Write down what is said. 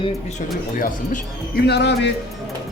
Bir sözü oraya asılmış. İbn Arabi.